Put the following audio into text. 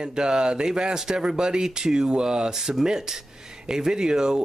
And they've asked everybody to submit a video